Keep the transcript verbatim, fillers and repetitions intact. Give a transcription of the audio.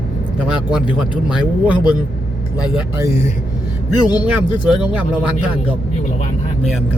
แต่ว่าก่อนที่ฮอดจุดหมายโอ้ยเบิ่งระยะไอ้ วิวงามๆสวยๆงามๆระหว่างทางครับ วิวระหว่างทาง แมนครับ.